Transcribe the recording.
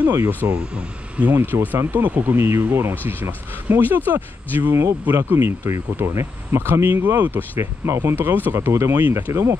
のを装う、日本共産党の国民融合論を支持します。もう一つは自分を部落民ということをね、カミングアウトして、本当か嘘かどうでもいいんだけども、